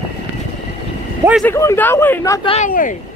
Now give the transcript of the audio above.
Why is it going that way, not that way?